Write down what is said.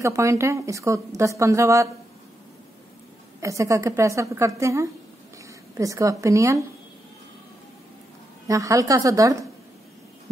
का पॉइंट है, इसको 10-15 बार ऐसे करके प्रेशर करते हैं। फिर इसके बाद पिनियल, यहाँ हल्का सा दर्द।